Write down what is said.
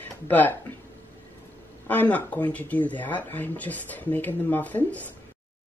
But I'm not going to do that. I'm just making the muffins.